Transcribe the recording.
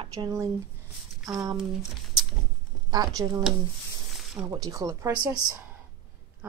Journaling, oh, what do you call it, process.